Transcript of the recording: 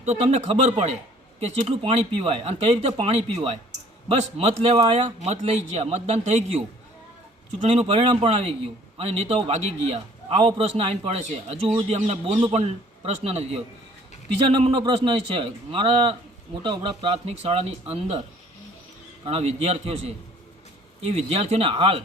તો તમને ખબર પડે કે કેટલું પાણી પીવાય અને કઈ રીતે પાણી પીવાય. બસ મત લેવા આવ્યા, મત લઈ ગયા, મતદાન થઈ ગયું, ચૂંટણીનું પરિણામ પણ આવી ગયું અને નેતાઓ ભાગી ગયા. આવો પ્રશ્ન આવીને પડે છે. હજુ સુધી અમને બોરનું પણ પ્રશ્ન નથી થયો. ત્રીજા નંબરનો પ્રશ્ન એ છે, મારા મોટા ઉભડા પ્રાથમિક શાળાની અંદર ઘણા વિદ્યાર્થીઓ છે. એ વિદ્યાર્થીઓને હાલ